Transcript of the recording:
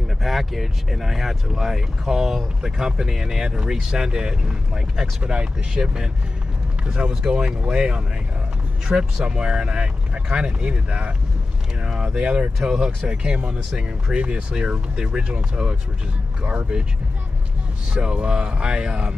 The package, and I had to like call the company and they had to resend it and like expedite the shipment because I was going away on a trip somewhere, and I kind of needed that. You know, the other tow hooks that came on this thing previously, or the original tow hooks, were just garbage. So I